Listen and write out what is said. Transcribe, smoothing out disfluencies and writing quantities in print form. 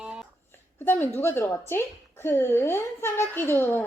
그 다음에 누가 들어갔지? 큰 삼각기둥.